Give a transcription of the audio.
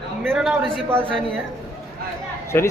मेरा नाम ऋषिपाल सैनी है। सैनी।